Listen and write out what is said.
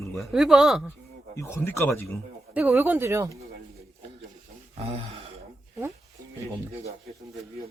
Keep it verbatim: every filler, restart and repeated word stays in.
거야? 왜 봐? 이거 건들까봐 지금. 내가 왜 건드려? 아, 응? 이거 없네.